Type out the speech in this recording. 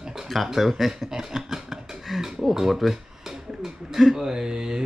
คักแต่เว้ย โอ้โหดเว้ย โอ้ย